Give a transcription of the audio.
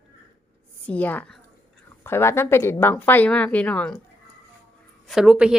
เสีย ข่อยว่ามันไปเล่นบั้งไฟมาพี่น้อง สรุปไปเฮ็ด